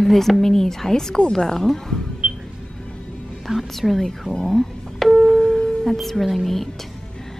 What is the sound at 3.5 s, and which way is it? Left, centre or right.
Speech, right.